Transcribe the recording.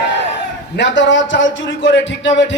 নেতারা চাল চুরি করে, ঠিক না ঠিক?